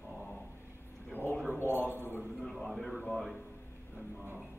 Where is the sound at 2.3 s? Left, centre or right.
Centre.